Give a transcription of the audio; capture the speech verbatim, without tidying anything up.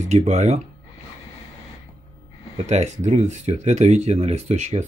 Сгибаю, пытаясь, вдруг зацветет. Это, видите, на листочке.